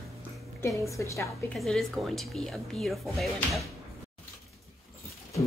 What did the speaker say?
Getting switched out because it is going to be a beautiful bay window.